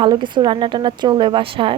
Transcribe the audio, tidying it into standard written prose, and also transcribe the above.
ভালো কিছু রান্না টান্না চলবে বাসায়।